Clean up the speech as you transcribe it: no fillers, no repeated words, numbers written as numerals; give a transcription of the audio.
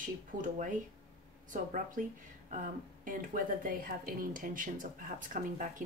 She pulled away so abruptly, and whether they have any intentions of perhaps coming back.